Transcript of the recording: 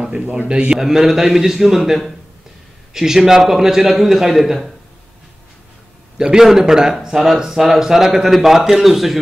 पे इन्वॉल्व है। मैंने बताया इमेजेस क्यों बनते हैं, शीशे में आपको अपना चेहरा क्यों दिखाई देता है, अभी हमने पढ़ा है सारा सारा सारा का सारी बात ही हमने उससे शुरू।